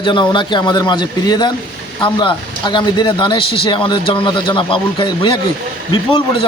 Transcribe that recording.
যেন ওনাকে আমাদের মাঝে ফিরিয়ে দেন। আমরা আগামী দিনে ধানের শীষে আমাদের জননেতা জনাব আবুল খায়ের ভূঁইয়াকে বিপুল ভোটে।